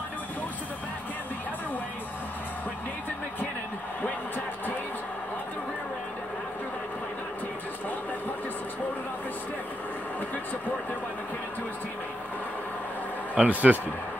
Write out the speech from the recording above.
It goes to the back end the other way, but Nathan MacKinnon went and tapped Toews on the rear end after that play. Not Toews' fault. That puck just exploded off his stick. A good support there by MacKinnon to his teammate. Unassisted.